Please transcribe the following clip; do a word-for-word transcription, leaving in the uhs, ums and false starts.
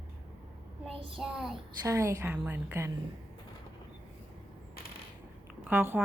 ไม่ใช่ ใช่ค่ะเหมือนกัน คอคว